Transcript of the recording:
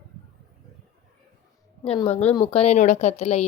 ನನ್ನ ಮಗಳು ಮುಖನೇ ನೋಡೋಕ್ಕಾಗ್ತಿಲ್ಲ.